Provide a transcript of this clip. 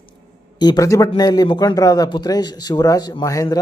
ಈ ಪ್ರತಿಭಟನೆಯಲ್ಲಿ ಮುಖಂಡರಾದ ಪುತ್ರೇಶ್, ಶಿವರಾಜ್, ಮಹೇಂದ್ರ.